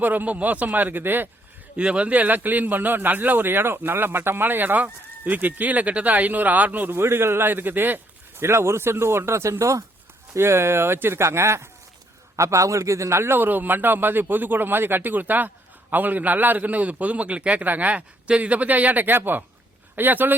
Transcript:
ரொம்ப மோசமாக இருக்குது. இதை வந்து எல்லாம் க்ளீன் பண்ணும். நல்ல ஒரு இடம், நல்ல மட்டமான இடம். இதுக்கு கீழே கிட்டத்தட்ட 500 600 வீடுகள்லாம் இருக்குது. எல்லாம் 1 சென்டும் 1.5 சென்டும் வச்சுருக்காங்க. அப்போ அவங்களுக்கு இது நல்ல ஒரு மண்டபம் மாதிரி பொதுக்கூடம் மாதிரி கட்டி கொடுத்தா அவங்களுக்கு நல்லா இருக்குன்னு இது பொதுமக்கள் கேட்குறாங்க. சரி, இதை பற்றி ஐயாட்ட கேட்போம். ஐயா சொல்லுங்க.